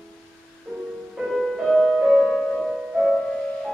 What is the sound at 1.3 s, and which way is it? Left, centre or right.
Music, centre.